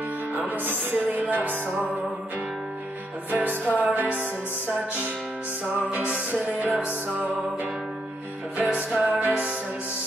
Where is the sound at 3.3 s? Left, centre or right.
Right.